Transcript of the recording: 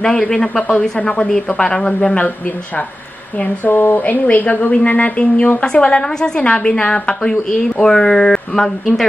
Dahil pinagpapawisan ako dito, parang nagme-melt din siya. Yan. So, anyway, gagawin na natin yung, kasi wala naman siyang sinabi na patuyuin or mag-inter.